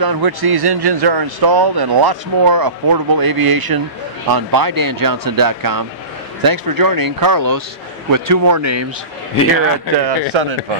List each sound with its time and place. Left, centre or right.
0.0 s a man's voice: right
10.0 s speech: right